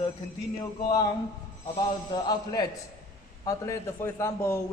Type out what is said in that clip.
Continue go on about the outlet. Outlet, for example,